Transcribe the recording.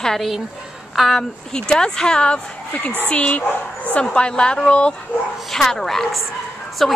Petting. He does have, if we can see, some bilateral cataracts. So we